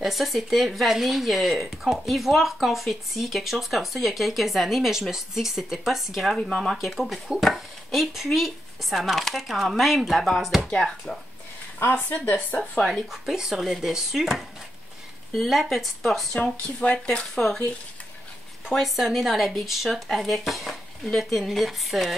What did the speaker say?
Ça, c'était vanille ivoire confetti, quelque chose comme ça, il y a quelques années, mais je me suis dit que c'était pas si grave, il m'en manquait pas beaucoup. Et puis, ça m'en fait quand même de la base de carte, là. Ensuite de ça, il faut aller couper sur le dessus la petite portion qui va être perforée, poinçonnée dans la Big Shot avec le Thinlits.